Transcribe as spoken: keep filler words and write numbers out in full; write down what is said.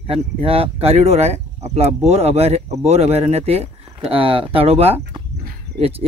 ह्या ह्या कॉरिडोर आहे आपला बोर अभयार बोर अभयारण्य ते ताडोबा. याच.